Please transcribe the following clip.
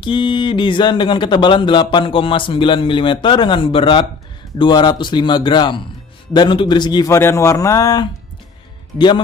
Desain dengan ketebalan 8,9 mm dengan berat 205 gram. Dan untuk dari segi varian warna, dia